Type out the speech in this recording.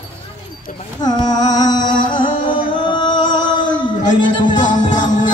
ហើយកំប្លង់ប្លង់។